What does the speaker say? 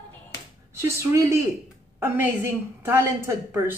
She's really amazing, talented person.